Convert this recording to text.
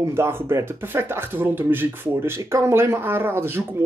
Dagobert. De perfecte achtergrond en muziek voor. Dus ik kan hem alleen maar aanraden. Zoek hem